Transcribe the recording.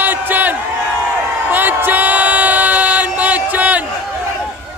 Bachchan Bachchan Bachchan.